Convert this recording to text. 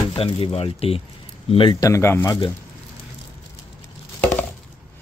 Milton की बाल्टी, Milton का मग।